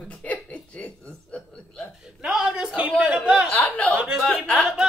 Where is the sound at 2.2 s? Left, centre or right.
Centre.